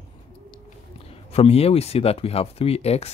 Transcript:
From here we see that we have 3x